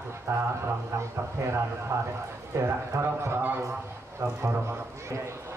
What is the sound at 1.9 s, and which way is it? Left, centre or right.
A man's voice, right.